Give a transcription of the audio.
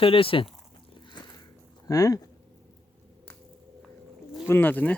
Söylesin. He? Bunun adı ne?